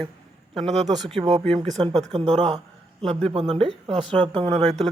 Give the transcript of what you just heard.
Annadata Sukhibhava PM Kisan పథకం ద్వారా లబ్ధి పొందండి. రాష్ట్ర వ్యాప్తంగా ఉన్న రైతులకు.